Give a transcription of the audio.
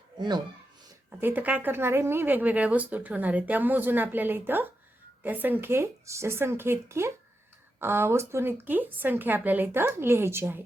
9. आता इथं काय करणार आहे मी? वेगवेगळ्या वस्तू ठेवणार आहे. त्या मोजून आपल्याला इथं त्या संख्येइतकी वस्तूंइतकी संख्या आपल्याला इथं लिहायची आहे.